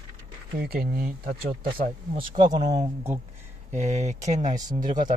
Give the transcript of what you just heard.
福井県に立ち寄った際、もしくはこの県内に住んでる方。